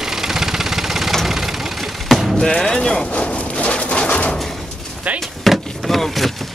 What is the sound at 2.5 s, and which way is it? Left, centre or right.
Vehicle, centre.